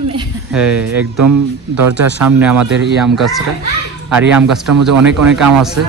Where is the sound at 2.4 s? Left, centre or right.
Centre.